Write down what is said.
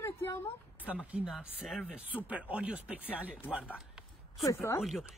Mettiamo? Stamattina serve super olio speciale, guarda. Questo, super olio.